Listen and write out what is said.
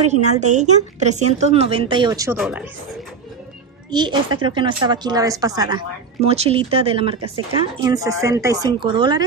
Original de ella, $398. Y esta creo que no estaba aquí la vez pasada. Mochilita de la marca Seca en $65.